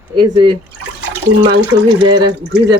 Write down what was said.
এই যে মাংস ভিজা।